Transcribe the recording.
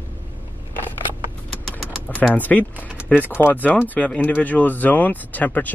A fan speed. It is quad zone, so we have individual zones, temperature.